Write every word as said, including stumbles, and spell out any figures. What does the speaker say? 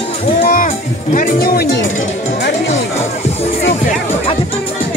О, гарнюні, гарнюні. Супер. А тепер.